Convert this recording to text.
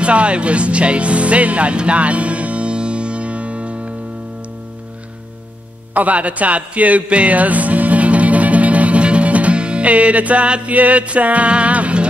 I was chasing a nun. I've had a tad few beers in a tad few taverns.